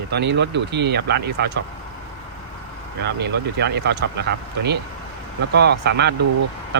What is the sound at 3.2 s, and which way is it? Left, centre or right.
Speech, right.